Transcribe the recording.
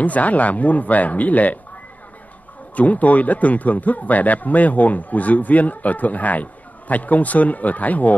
Đánh giá là muôn vẻ mỹ lệ. Chúng tôi đã từng thưởng thức vẻ đẹp mê hồn của Dự Viên ở Thượng Hải, Thạch Công Sơn ở Thái Hồ.